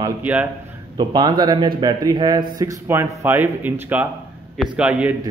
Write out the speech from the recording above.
किया है। तो 5000 mAh battery है, 6.5 इंच का इसका ये।